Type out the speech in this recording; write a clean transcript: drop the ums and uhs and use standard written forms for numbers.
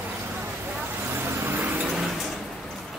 (no speech)